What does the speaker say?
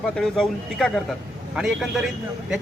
पातळीवर जाऊन टीका करतात आणि एकंदरीत.